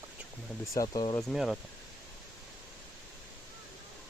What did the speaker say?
Крючок у мене 10 розміру там.